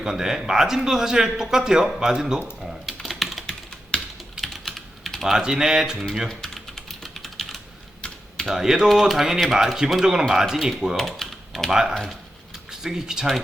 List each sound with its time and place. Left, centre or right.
0.0 s a man's voice: centre
2.6 s typing: centre
6.2 s typing: centre
8.0 s typing: centre
8.4 s a man's voice: centre
10.9 s typing: centre
11.7 s a man's voice: centre